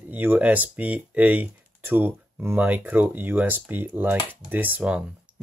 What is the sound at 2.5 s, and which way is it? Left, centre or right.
Speech, right.